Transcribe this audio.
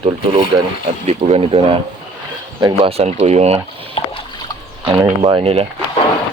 Tultulugan at di po ganito na nagbasan po yung ano yung bahay nila.